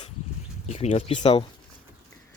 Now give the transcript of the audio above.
Nikt mi nie odpisał.